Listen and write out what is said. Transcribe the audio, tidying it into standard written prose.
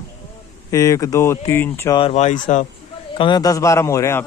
1 2 3 4, भाई साहब कम से कम 10-12 मोर हैं यहाँ।